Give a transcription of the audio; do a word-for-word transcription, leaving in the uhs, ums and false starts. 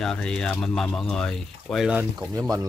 Giờ thì mình mời mọi người quay lên cùng với mình.